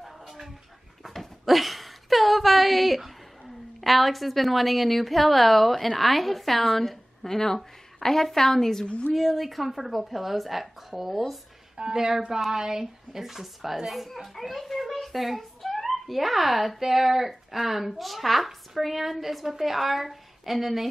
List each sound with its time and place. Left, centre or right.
1.0 s dog: centre
1.4 s a sound: centre
3.8 s a woman's voice: centre
8.8 s a woman's voice: left
9.1 s speech: centre
11.7 s a woman's voice: right; by 20.9 s centre